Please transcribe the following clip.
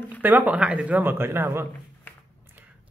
Tây Bắc Vọng Hại thì chúng ta mở cửa chỗ nào đúng không ạ?